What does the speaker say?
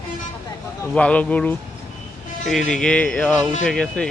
ভালো গরু এইদিকে উঠে গেছে।